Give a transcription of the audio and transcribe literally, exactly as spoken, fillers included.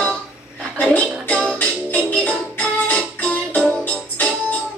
난 니꺼 새끼손가락 걸고.